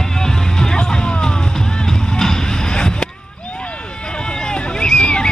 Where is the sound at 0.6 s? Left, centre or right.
Centre.